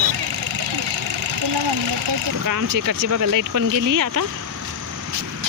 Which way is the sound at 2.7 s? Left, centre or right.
Right.